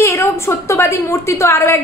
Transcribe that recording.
এরকম সত্যবাদী মূর্তি তো আরো।